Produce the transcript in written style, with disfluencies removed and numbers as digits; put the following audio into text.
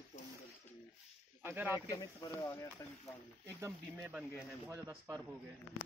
अगर आपके एकदम बीमे बन गए हैं, बहुत ज़्यादा स्पर हो गए हैं।